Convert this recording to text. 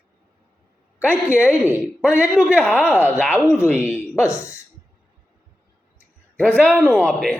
કાંઈ કહે નહીં, પણ એટલું કે હા, જાવું જોઈએ, બસ. રજા નો આપે.